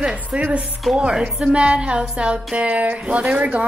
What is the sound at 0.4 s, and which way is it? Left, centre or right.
A woman's voice, right.